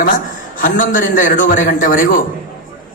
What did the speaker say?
11ರಿಂದ 2:30 ಗಂಟೆವರೆಗೂ.